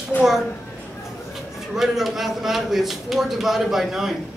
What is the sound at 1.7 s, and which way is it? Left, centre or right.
A man's voice, centre.